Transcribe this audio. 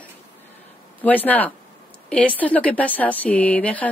Pues nada, esto es lo que pasa si dejas